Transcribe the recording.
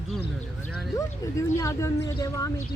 Durmuyor diyorlar. Yani Durmuyor, dünya dönmeye devam ediyor.